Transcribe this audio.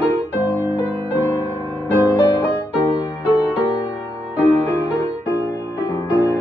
(no speech)